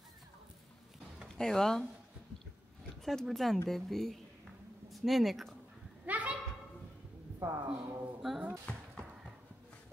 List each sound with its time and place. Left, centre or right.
1.3 s speech: centre
3.1 s speech: centre
6.0 s a sound: right
7.3 s speech: right
8.2 s speech: centre
8.7 s basketball bounce: left